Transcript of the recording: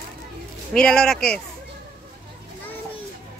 Mira la hora que es.